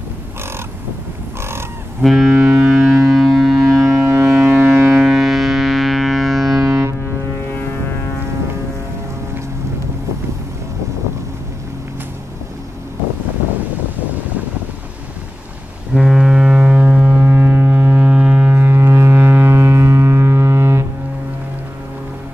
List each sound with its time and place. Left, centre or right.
2.0 s a sound: centre
2.3 s music: right
2.7 s civil defense siren: centre
3.8 s civil defense siren: right
5.0 s music: centre
6.6 s ship: right
15.9 s ship: centre
17.2 s ship: right
18.5 s ship: right